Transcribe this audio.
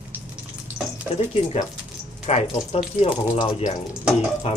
จะได้กินกับไก่อบเต้าเจี้ยวของเราอย่างมีความ